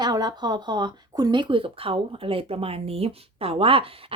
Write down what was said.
เอาละพอพอคุณไม่คุยกับเขาอะไรประมาณนี้ แต่ว่า